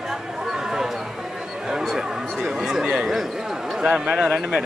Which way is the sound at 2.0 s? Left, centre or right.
Centre.